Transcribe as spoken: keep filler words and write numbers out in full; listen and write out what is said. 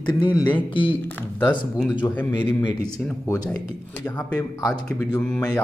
इतनी लें कि दस बूंद जो है मेरी मेडिसिन हो जाएगी। तो यहाँ पे आज के वीडियो में मैं।